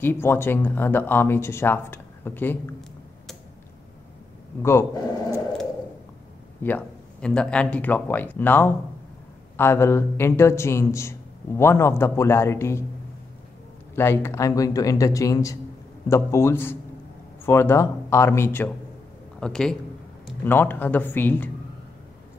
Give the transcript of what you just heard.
Keep watching the armature shaft. Okay, go. Yeah, in the anti-clockwise. Now I will interchange one of the polarity, like I'm going to interchange the poles for the armature, okay, not the field.